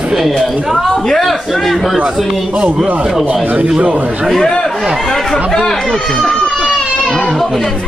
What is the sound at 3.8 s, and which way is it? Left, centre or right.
Speech, right.